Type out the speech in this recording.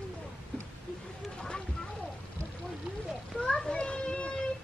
Because I had it before you did.